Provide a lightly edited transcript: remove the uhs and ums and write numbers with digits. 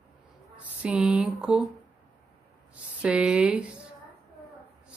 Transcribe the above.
5, 6.